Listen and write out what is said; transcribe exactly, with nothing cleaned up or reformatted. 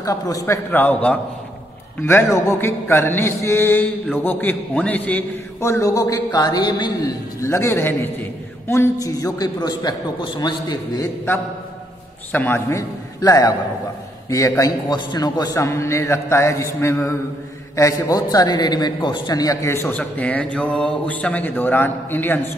का प्रोस्पेक्ट रहा होगा, वह लोगों के करने से, लोगों के होने से और लोगों के कार्य में लगे रहने से उन चीज़ों के प्रोस्पेक्टों को समझते हुए तब समाज में लाया गया होगा। यह कई क्वेश्चनों को सामने रखता है जिसमें ऐसे बहुत सारे रेडीमेड क्वेश्चन या केस हो सकते हैं जो उस समय के दौरान इंडियंस।